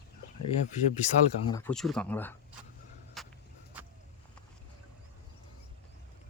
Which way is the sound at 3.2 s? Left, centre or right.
Centre.